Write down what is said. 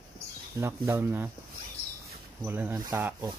Lockdown na. Wala nang tao.